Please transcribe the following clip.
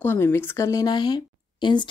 को हमें मिक्स कर लेना है।